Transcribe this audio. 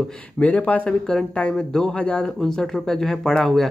मेरे पास अभी current time में 2059 रुपये जो है पड़ा हुआ है।